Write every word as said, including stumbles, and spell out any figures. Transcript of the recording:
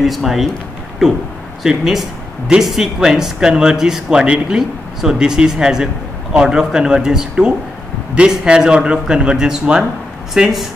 Is my two. So it means this sequence converges quadratically. So this is has a order of convergence two, this has order of convergence one. Since